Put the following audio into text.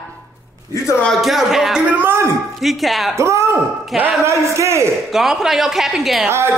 You talking about cap? Go give me the money. He cap. Come on. Cap. Now you scared. Go on, put on your cap and gown. All right,